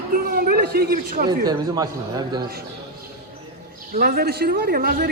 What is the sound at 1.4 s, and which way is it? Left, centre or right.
Speech, centre.